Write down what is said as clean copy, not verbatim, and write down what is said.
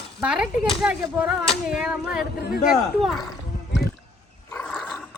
வரட்டி கறி தான் வைக்க போறோம். வாங்க, ஏலமா எடுத்துட்டு போய் வெட்டுவோம்.